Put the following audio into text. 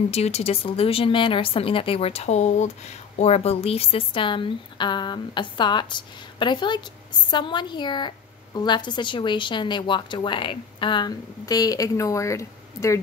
Due to disillusionment or something that they were told or a belief system, a thought. But I feel like someone here left a situation, they walked away. They ignored their